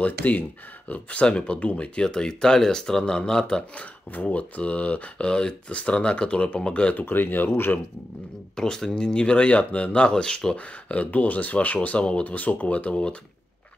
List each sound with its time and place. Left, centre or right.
0.0 s speech: left
2.0 s speech: centre
3.7 s speech: left
7.0 s speech: left
8.5 s speech: centre